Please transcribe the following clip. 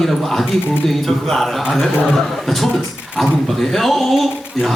아기 공댕이. 저 그거 알아요. 나 처음 들었어. 아궁방에. 야.